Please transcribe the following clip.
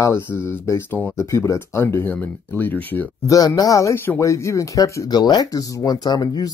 Is based on the people that's under him in leadership. The Annihilation Wave even captured Galactus one time and used